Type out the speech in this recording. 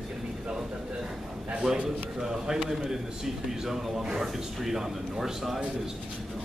Going to be developed up to that Well, height? the height limit in the C3 zone along Market Street on the north side is